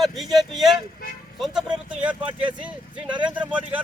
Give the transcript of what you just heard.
బీజేపీయే సొంత ప్రభుత్వం ఏర్పాటు చేసి శ్రీ నరేంద్ర మోడీ గారు.